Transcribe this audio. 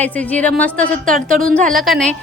जिरं मस्त असं तडतडून झालं का नाही.